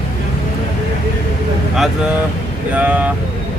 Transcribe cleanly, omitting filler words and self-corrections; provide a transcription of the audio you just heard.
आज या.